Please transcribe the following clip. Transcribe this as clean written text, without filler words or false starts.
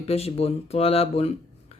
পেশ বুন, তলাবুন।